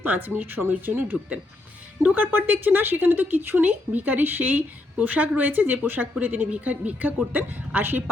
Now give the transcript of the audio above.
5 minute সময়ের জন্য ঢুকতেন। ঢোকার পর দেখছে না, সেখানে তো কিচ্ছু নেই, ভিখারির সেই পোশাক রয়েছে যে পোশাক পরে তিনি ভিক্ষা করতেন, আর সেই